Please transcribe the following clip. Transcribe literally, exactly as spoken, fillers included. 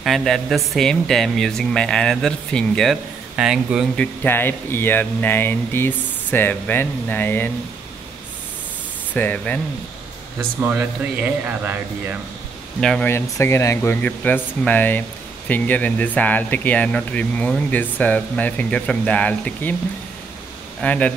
And at the same time, using my another finger, I am going to type here ninety-seven nine seven. The small letter A arrived here. Now once again I am going to press my finger in this Alt key. I am not removing this uh, my finger from the Alt key. And at